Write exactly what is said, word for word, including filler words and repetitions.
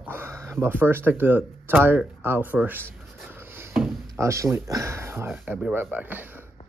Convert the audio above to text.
But first, take the tire out first. Actually, all right, I'll be right back.